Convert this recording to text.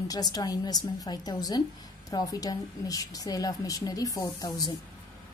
Interest on investment 5,000, profit on sale of machinery 4,000.